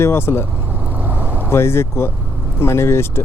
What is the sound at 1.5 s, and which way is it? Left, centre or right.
Speech, left.